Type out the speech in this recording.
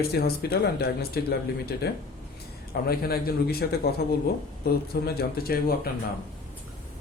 Hospital and diagnostic lab লিমিটেডে। আমরা এখানে একজন রোগীর সাথে কথা বলবো। প্রথমে জানতে চাইবো আপনার নাম।